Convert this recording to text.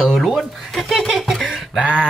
Luôn. Đây.